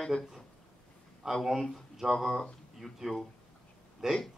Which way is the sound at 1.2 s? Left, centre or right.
Centre.